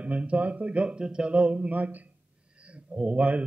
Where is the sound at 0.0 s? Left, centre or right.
Right.